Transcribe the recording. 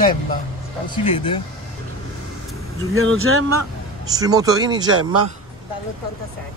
Gemma, si vede? Giuliano Gemma sui motorini Gemma. Dall'86.